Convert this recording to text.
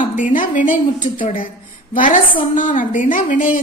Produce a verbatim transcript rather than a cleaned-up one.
அப்படின்னா வினை முற்றுத்தொடர், வர சொன்னான் அப்படின்னா வினை.